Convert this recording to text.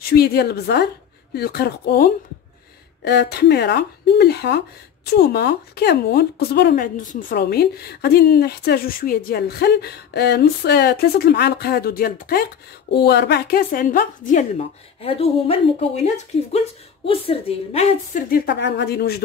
شوية ديال البزار، القرقوم، التحميره، الملحة، الثومه، الكمون، قزبر ومعدنوس مفرومين. غادي نحتاجو شوية ديال الخل، نص 3 المعالق هادو ديال الدقيق، وربع كاس عنبة ديال الماء. هادو هما المكونات كيف قلت. والسرديل، مع هاد السرديل طبعا غادي نوجدوا.